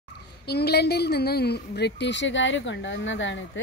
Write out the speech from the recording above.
ഇംഗ്ലണ്ടിൽ നിന്നും ബ്രിട്ടീഷുകാർ കൊണ്ടുവന്നതാണിത്.